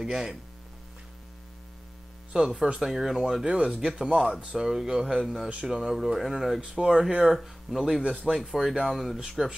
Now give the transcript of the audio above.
The game. So the first thing you're going to want to do is get the mod. So go ahead and shoot on over to our Internet Explorer here. I'm going to leave this link for you down in the description.